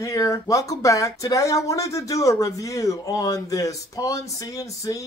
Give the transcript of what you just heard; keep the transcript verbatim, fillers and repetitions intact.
Here. Welcome back. Today I wanted to do a review on this Pon C N C.